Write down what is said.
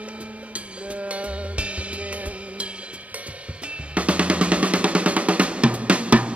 Learning.